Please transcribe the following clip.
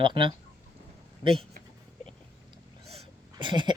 Wak na. Be.